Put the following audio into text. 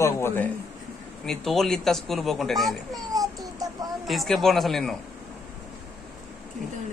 పోకపోతే నీ తోలు ఇత్తా స్కూల్ పోకుంటే నేను తీసుకెపోను అసలు నిన్ను.